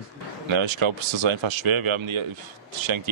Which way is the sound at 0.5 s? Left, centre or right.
Right.